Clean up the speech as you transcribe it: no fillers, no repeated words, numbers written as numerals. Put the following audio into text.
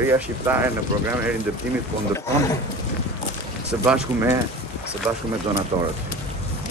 Qeveria shqiptare në programin e rindërtimit po ndërton së bashku me donatorët.